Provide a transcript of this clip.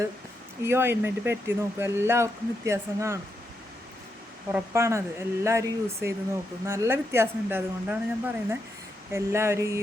ഈ ഓയിൻമെൻറ്റ് പറ്റി നോക്കും, എല്ലാവർക്കും വ്യത്യാസം കാണും, ഉറപ്പാണത്. എല്ലാവരും യൂസ് ചെയ്ത് നോക്കും, നല്ല വ്യത്യാസമുണ്ട്. അതുകൊണ്ടാണ് ഞാൻ പറയുന്നത് എല്ലാവരും ഈ